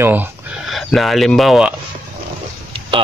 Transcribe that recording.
Na halimbawa,